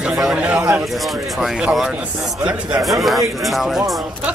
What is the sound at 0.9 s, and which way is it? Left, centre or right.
Speech, centre.